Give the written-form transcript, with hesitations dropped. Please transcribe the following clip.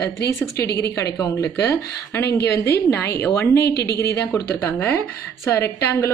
360 degree கிடைக்கும் உங்களுக்கு. ஆனால் இங்கே வந்து 180 டிகிரி தான் கொடுத்துருக்காங்க. ஸோ ரெக்டாங்கிளும்.